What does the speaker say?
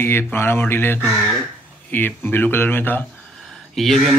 ये पुराना मॉडल है तो ये ब्लू कलर में था। ये भी हम।